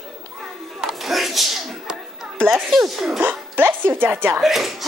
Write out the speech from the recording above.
Bless you. Bless you, Dada.